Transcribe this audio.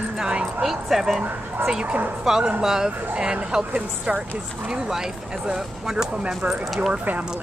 987 so you can fall in love and help him start his new life as a wonderful member of your family.